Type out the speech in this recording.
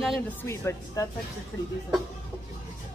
Not into sweet, but that's actually pretty decent.